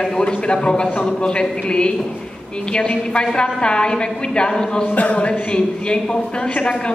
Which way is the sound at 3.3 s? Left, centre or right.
Left.